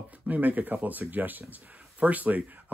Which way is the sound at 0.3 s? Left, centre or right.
Right.